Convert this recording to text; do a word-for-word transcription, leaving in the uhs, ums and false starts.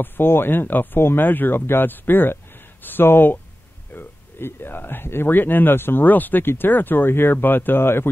A full in, a full measure of God's Spirit. So uh, we're getting into some real sticky territory here, but uh, if we